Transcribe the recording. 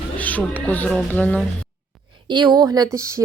Шубку зроблено. І огляд ще.